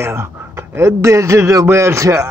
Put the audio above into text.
This is the wheelchair.